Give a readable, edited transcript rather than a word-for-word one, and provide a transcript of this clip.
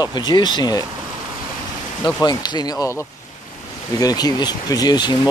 Not producing it. No point cleaning it all up. We're going to keep just producing more.